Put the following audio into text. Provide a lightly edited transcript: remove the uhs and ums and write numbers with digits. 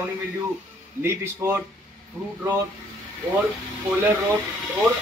Mildew, leaf spot, fruit rot और collar road और।